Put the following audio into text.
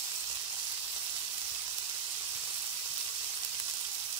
(no speech)